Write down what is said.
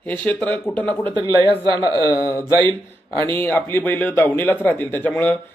हे क्षेत्र कुठं ना कुठं तरी लयास जाईल आणि आपली बैल दावणीलाच राहतील. त्याच्यामुळं.